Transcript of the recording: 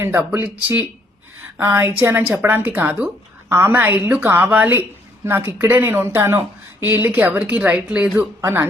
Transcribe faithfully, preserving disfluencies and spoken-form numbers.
నేను డబ్బులు ఇచ్చి ఆ, ఇచ్చానని చెప్పడానికి కాదు. ఆమె ఆ ఇల్లు కావాలి, నాకు ఇక్కడే నేను ఉంటాను, ఈ ఇల్లుకి ఎవరికి రైట్ లేదు అని.